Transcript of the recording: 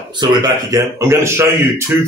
So we're back again. I'm going to show you two